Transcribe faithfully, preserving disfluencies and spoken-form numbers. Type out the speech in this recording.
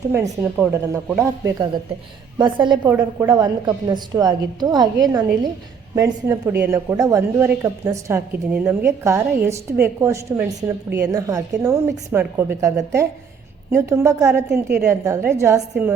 ಮೆಣಸಿನ ಪೌಡರನ್ನು ಕೂಡ ಹಾಕಬೇಕಾಗತ್ತೆ. ಮಸಾಲೆ ಪೌಡರ್ ಕೂಡ ಒಂದು ಕಪ್ನಷ್ಟು ಆಗಿತ್ತು. ಹಾಗೆ ನಾನಿಲ್ಲಿ ಮೆಣಸಿನ ಪುಡಿಯನ್ನು ಕೂಡ ಒಂದೂವರೆ ಕಪ್ನಷ್ಟು ಹಾಕಿದ್ದೀನಿ. ನಮಗೆ ಖಾರ ಎಷ್ಟು ಬೇಕೋ ಅಷ್ಟು ಮೆಣಸಿನ ಪುಡಿಯನ್ನು ಹಾಕಿ ನಾವು ಮಿಕ್ಸ್ ಮಾಡ್ಕೋಬೇಕಾಗತ್ತೆ. ನೀವು ತುಂಬ ಖಾರ ತಿಂತೀರಿ ಅಂತಂದರೆ ಜಾಸ್ತಿ.